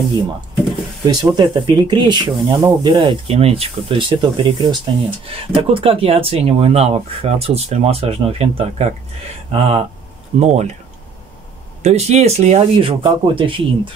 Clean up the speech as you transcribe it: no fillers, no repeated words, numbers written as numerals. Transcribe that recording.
То есть вот это перекрещивание, оно убирает кинетику, то есть этого перекреста нет. Так вот, как я оцениваю навык отсутствия массажного финта? Как 0. То есть если я вижу какой-то финт,